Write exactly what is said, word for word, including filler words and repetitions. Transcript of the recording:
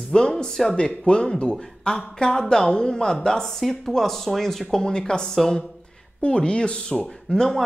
Vão se adequando a cada uma das situações de comunicação. Por isso, não